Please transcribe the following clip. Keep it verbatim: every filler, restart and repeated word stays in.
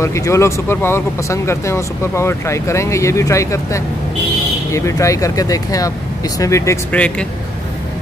की। जो लोग सुपर पावर को पसंद करते हैं वो super power try करेंगे, ये भी ट्राई करते हैं, ये भी ट्राई करके देखें आप। इसमें भी डिस्क ब्रेक है।